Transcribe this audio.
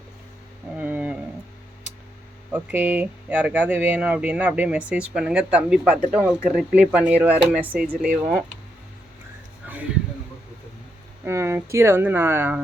Okay, யாருக்காவது வேணும் அப்படின்னா அப்படியே மெசேஜ் பண்ணுங்கள். தம்பி பார்த்துட்டு உங்களுக்கு ரிப்ளை பண்ணிடுவார் மெசேஜ்லேயும். கீழே வந்து நான்.